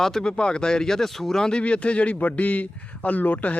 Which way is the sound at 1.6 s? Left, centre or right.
Left.